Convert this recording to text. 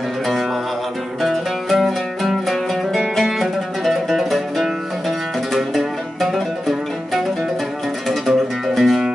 Father.